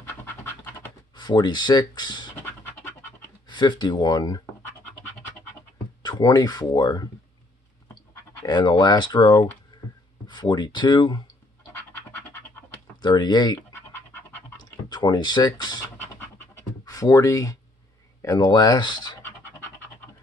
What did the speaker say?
46, 51, 24, and the last row, 42, 38, 26, 40, and the last.